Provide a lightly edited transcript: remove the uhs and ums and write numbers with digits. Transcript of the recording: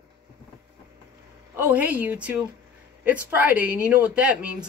Oh, hey YouTube. It's Friday, and you know what that means.